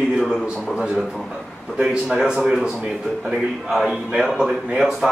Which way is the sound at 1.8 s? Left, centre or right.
Centre.